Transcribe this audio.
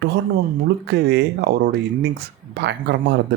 Tournament முழுக்கவே அவரோட innings பயங்கரமாக இருந்திருக்கு.